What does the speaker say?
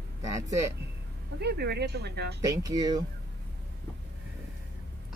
That's it. Okay, be ready at the window. Thank you.